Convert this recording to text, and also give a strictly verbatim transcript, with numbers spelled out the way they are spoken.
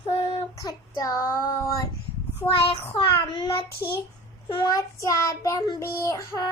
ฮูขจรไขว่ความนาทีหัวใจแบมบี